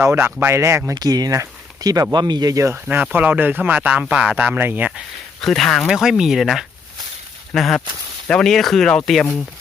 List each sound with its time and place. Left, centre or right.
0.0 s speech: right
0.9 s speech: right
1.3 s speech: right
2.1 s speech: right
2.7 s speech: right
4.5 s speech: right
5.4 s speech: centre
5.9 s speech: centre